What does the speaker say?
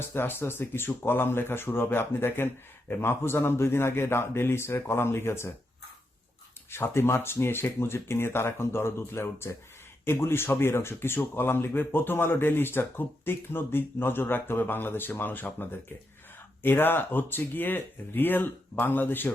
আস্তে আস্তে আস্তে কিছু কলাম লেখা শুরু হবে। আপনি দেখেন, মাহফুজ আনাম 2 দিন আগে ডেইলি স্টারে কলাম লিখেছে 7ই মার্চ নিয়ে, শেখ মুজিবকে নিয়ে তার এখন দরদ উতলে উঠছে। এগুলি সবই এর অংশ। কিছু কলাম লিখবে প্রথম আলো, ডেইলি স্টার। খুব তীক্ষ্ণ নজর রাখতে হবে বাংলাদেশের মানুষ আপনাদেরকে। এরা হচ্ছে গিয়ে রিয়েল বাংলাদেশের।